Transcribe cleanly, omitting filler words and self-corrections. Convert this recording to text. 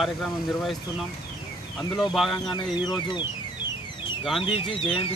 కార్యక్రమం నిర్వహిస్తున్నాం. అందులో భాగంగానే ఈరోజు గాంధీజీ జయంతి.